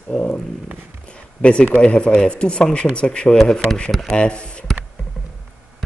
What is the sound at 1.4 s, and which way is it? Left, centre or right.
Speech, left.